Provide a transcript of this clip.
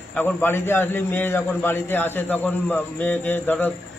এখন বাড়িতে আসলে মেয়ে যখন বাড়িতে আসে তখন মেয়েকে ধরো।